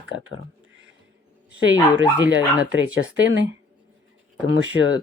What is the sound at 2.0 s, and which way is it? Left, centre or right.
Speech, right.